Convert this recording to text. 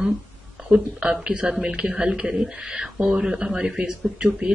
हम खुद आपके साथ मिलके हल करें। और हमारे फेसबुक जो पेज।